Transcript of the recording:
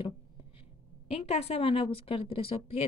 En casa van a buscar tres objetos.